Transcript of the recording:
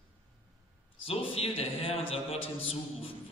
So viel der Herr, unser Gott, hinzurufen.